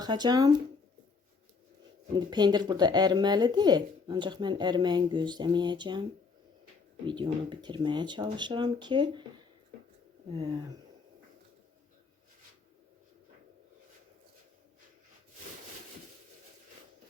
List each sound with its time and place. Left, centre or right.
0.0 s speech: centre
2.1 s speech: centre
7.1 s speech: centre
10.3 s speech: centre